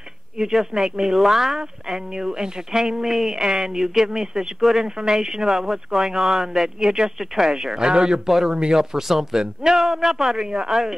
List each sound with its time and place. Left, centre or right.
0.4 s speech: centre
2.0 s speech: right
3.8 s speech: centre
4.6 s speech: centre
4.8 s speech: right
8.3 s speech: centre
8.5 s speech: right
8.9 s speech: centre
9.4 s speech: right
9.8 s speech: centre
10.4 s speech: right
10.7 s speech: centre